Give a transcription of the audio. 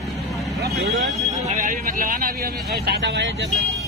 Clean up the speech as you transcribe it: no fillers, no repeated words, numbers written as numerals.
अभी मत लगाना, अभी सादा भाई जब।